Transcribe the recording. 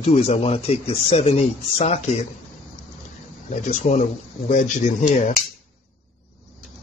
Do is I want to take this 7/8 socket and I just want to wedge it in here.